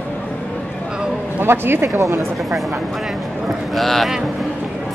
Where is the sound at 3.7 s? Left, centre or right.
Centre.